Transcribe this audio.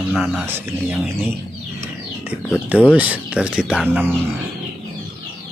Nanas ini yang ini diputus terus ditanam.